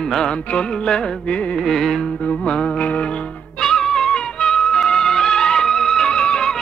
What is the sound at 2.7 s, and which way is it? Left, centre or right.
Music, left.